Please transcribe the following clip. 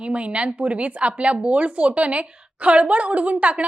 महिन्यांपूर्वीच आपल्या बोल्ड फोटोने खळबळ उडवून टाकणारा.